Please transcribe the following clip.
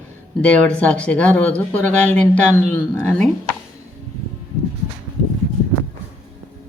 దేవుడి సాక్షిగా రోజు కూరగాయలు తింటాను అని.